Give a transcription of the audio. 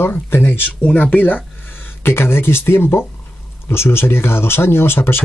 Tenéis una pila que cada X tiempo, lo suyo sería cada 2 años.